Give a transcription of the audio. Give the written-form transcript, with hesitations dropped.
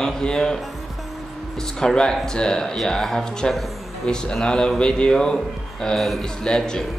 Here it's correct. Yeah, I have checked with another video. It's legit.